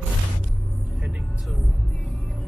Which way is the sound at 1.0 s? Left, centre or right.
Right.